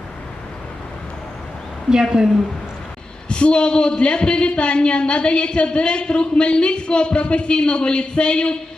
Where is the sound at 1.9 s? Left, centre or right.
Centre.